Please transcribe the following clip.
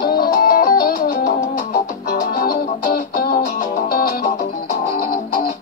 (no speech)